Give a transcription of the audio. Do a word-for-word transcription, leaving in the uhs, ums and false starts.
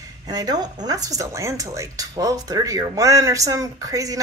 And I don't, we're not supposed to land till like twelve thirty or one or some crazy.